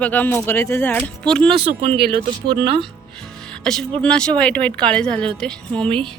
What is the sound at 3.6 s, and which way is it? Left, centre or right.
Speech, centre.